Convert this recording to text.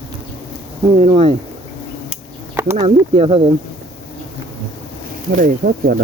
น้อยๆ น้ำนิดเดียวครับผม บ่ได้พอขวด